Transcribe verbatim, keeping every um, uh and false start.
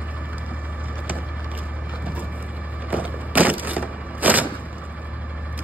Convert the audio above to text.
(no speech)